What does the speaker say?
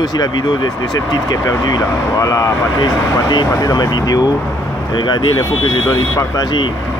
Aussi la vidéo de cette petite qui est perdue là. Voilà, partez dans mes vidéos. Regardez l'info que je donne et partagez.